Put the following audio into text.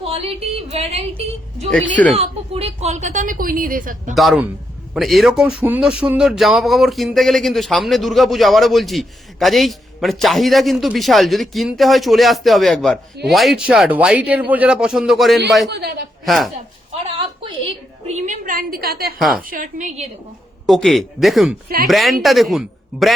Quality, variety जो मिलेगा आपको पूरे कोलकाता में कोई नहीं दे सकता। দারুণ। মানে এরকম সুন্দর সুন্দর জামা কাপড় কিনতে গেলে কিন্তু সামনে দুর্গাপুজো, আবারও বলছি, কাজেই মানে চাহিদা কিন্তু বিশাল। যদি কিনতে হয় চলে আসতে হবে একবার। হোয়াইট শার্ট, হোয়াইটের উপর যারা পছন্দ করেন ভাই। ये देखो दादा, और आपको एक प्रीमियम ब्रांड दिखाते हैं हाफ शर्ट में, ये देखो। ওকে, দেখুন। Flat ব্র্যান্ডটা দেখুন।